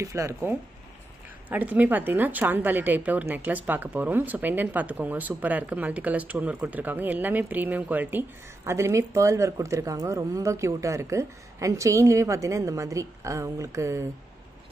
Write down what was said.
பியூட்டிஃபுல்லாக இருக்கும். அடுத்துமே பார்த்தீங்கன்னா சாந்த்பாலி டைப்பில் ஒரு நெக்லஸ் பார்க்க போகிறோம். ஸோ பெண்டன் பார்த்துக்கோங்க, சூப்பராக இருக்குது. Multi colour stone work கொடுத்துருக்காங்க. எல்லாமே ப்ரீமியம் குவாலிட்டி. அதுலேயுமே பேர்ல் ஒர்க் கொடுத்துருக்காங்க. ரொம்ப க்யூட்டாக இருக்குது. அண்ட் செயின்லேயுமே பார்த்தீங்கன்னா இந்த மாதிரி உங்களுக்கு.